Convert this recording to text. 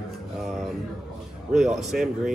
Really, Sam Green.